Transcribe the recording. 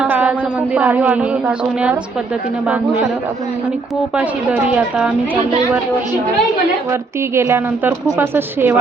काळाचं मंदिर आहे हे, जुन्याच पद्धतीने बांधलेलं आणि खूप अशी दरी. आता आम्ही चाललोय वरती. वरती गेल्यानंतर खूप असं शेवा.